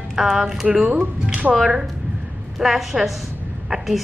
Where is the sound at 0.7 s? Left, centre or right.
Right.